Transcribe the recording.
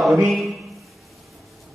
Bhumi.